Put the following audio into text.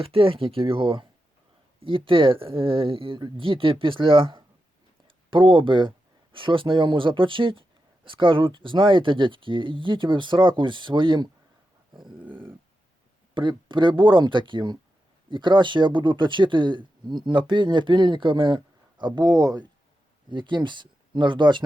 Техніків його. І те, діти після проби щось на йому заточить, скажуть: "Знаєте, дядьки, йдіть ви в сраку зі своїм прибором таким, і краще я буду точити напильниками або якимсь наждачним.